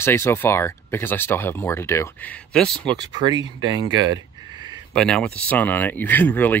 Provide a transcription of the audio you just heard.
Say so far, because I still have more to do. This looks pretty dang good, but now with the sun on it, you can really